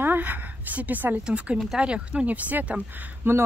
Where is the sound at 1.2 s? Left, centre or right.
Centre.